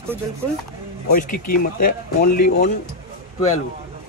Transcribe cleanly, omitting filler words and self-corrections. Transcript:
बिल्कुल। और इसकी कीमत है ओनली ऑन 12।